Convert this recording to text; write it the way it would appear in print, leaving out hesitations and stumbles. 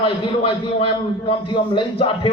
અહીંથી અહીંથી આમ આમથી આમ લઈ જા.